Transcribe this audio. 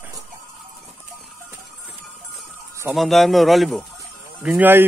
Saman dayanmıyor Ali bu. Dünyayı.